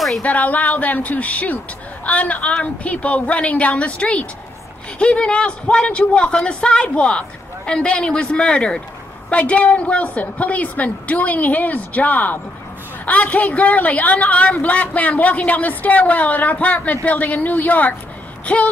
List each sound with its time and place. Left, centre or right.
0.2 s a woman's voice: left